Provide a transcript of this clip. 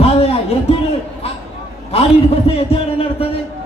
కాదయ్యా, ఎద్దు కాడి వస్తే ఎద్దు ఏడ నడుస్తుంది?